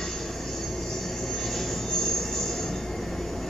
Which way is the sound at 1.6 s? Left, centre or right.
Centre.